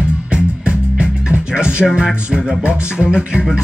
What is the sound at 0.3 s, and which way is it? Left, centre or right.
Music, right.